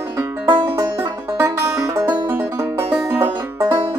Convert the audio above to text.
(no speech)